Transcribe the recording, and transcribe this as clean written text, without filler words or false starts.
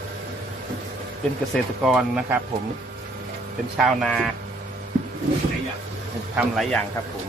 เป็นเกษตรกรนะครับผม เป็นชาวนา ทำหลายอย่างครับผม